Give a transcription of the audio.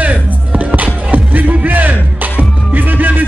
S'il vous plaît, il revient.